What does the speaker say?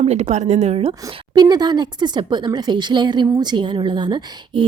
Complete പറഞ്ഞതേ ഉള്ളൂ. പിന്നെ ഇതാ നെക്സ്റ്റ് സ്റ്റെപ്പ് നമ്മുടെ facial hair remove ചെയ്യാനുള്ളതാണ്. ഈ